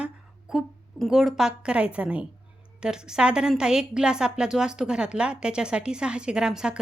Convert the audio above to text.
खूप गोड पाक करायचा नाही. तर साधारणतः एक ग्लास आपला जो असतो घरातला त्याच्यासाठी 600 ग्राम साखर.